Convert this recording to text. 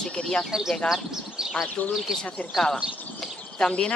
Se quería hacer llegar a todo el que se acercaba. También.